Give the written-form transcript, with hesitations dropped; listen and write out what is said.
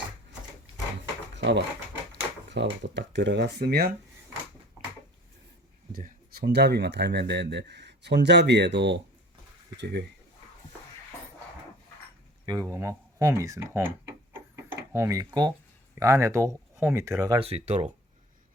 커버도 딱 들어갔으면 이제 손잡이만 달면 되는데, 손잡이에도 이제 여기 보면 홈이 있습니다. 홈이 있고 이 안에도 홈이 들어갈 수 있도록.